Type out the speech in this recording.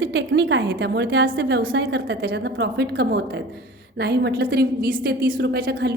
ती टेक्निक आहे, त्यामुळे ते आज ते व्यवसाय करतात, त्याच्यातनं प्रॉफिट कमवत आहेत. नाही म्हटलं तरी 20 ते 30 रुपयाच्या खाली.